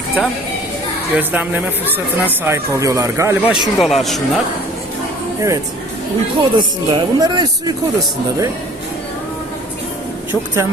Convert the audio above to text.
Gözlemleme fırsatına sahip oluyorlar. Galiba şuradalar şunlar. Evet. Uyku odasında. Bunların hepsi uyku odasında be. Çok tembel.